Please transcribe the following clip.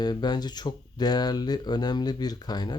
Bence çok değerli, önemli bir kaynak.